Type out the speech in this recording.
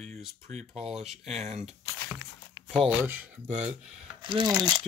We use pre-polish and polish, but we're going to at least